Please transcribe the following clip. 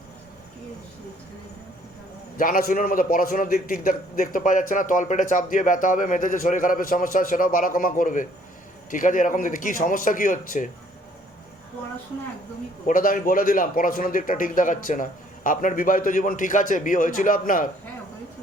কে সে ছেলেটা? জানাশোনার মধ্যে পড়াশোনার দিক ঠিক দেখতে পাওয়া যাচ্ছে না। তলপেটে চাপ দিয়ে ব্যথা হবে, মেয়েদের যে শরীর খারাপের সমস্যা হয় সেটাও বাড়া কমা করবে, ঠিক আছে? এরকম দেখতে কি সমস্যা কি হচ্ছে? পড়াশোনা একদমই ওটা তো আমি বলে দিলাম, পড়াশোনার দিকটা ঠিক দেখাচ্ছে না। আপনার বিবাহিত জীবন ঠিক আছে? বিয়ে হয়েছিল আপনার? হ্যাঁ, হয়েছে।